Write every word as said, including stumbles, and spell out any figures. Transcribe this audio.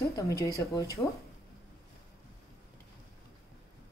તમે જોઈ શકો છો.